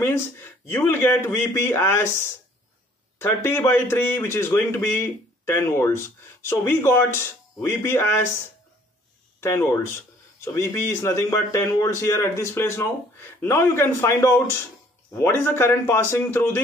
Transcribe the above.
Means you will get VP as 30 by 3, which is going to be 10 volts. So we got VP as 10 volts. So VP is nothing but 10 volts here at this place now. Now you can find out what is the current passing through.